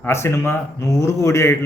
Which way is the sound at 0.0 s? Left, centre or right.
Left.